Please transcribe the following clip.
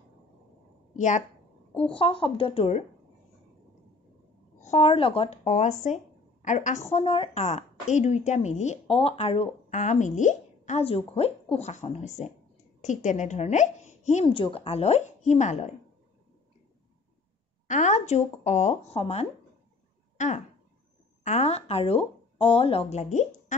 ইয়াত কোষ শব্দটোৰ শৰ লগত অ আছে আৰু আসনৰ আ, এই দুইটা মিলি অ আৰু আ মিলি আ যোগ হৈ কোষাসন হৈছে। ঠিক তেনেধৰণে হিম যোগ আলয় হিমালয়। আ যোগ অ সমান আ, আ আৰু অ লগ লাগি।